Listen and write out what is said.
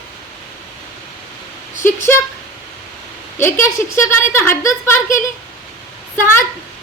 शिक्षक, एका शिक्षकाने तर हद्दच पार केली. सहा.